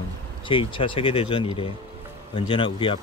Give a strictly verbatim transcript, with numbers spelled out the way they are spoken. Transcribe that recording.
제이 차 세계대전 이래 언제나 우리 앞.